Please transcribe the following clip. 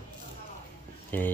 Ces.